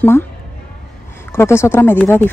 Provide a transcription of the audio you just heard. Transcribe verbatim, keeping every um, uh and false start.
Creo que es otra medida diferente.